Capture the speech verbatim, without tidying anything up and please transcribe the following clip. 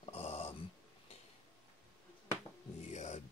Um, the uh,